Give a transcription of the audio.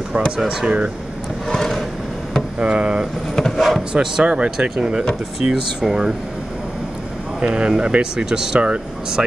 Process here. So I start by taking the Fuseform, and I basically just start